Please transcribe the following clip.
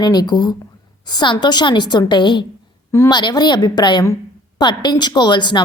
నీకు సంతోషాన్నిస్తుంటే మరెవరి అభిప్రాయం పట్టించుకోవాల్సిన.